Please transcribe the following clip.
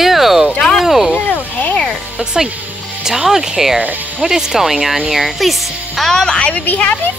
Ew, ew. Ew, hair. Looks like dog hair. What is going on here? Please. I would be happy.